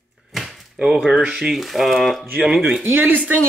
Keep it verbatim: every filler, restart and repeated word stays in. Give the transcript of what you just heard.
É o Hershey uh, de amendoim. E eles têm.